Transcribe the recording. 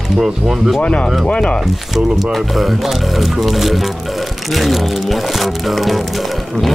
Well, it's one. This Why not? Why not? Solar 5 pack. That's what I'm getting. Yeah, you want one more? No, I want one.